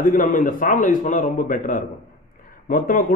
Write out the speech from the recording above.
அதுக்கு நம்ம இந்த ஃபார்முலா யூஸ் பண்ணால் ரொம்ப பெட்டராக இருக்கும். மொத்தமாக.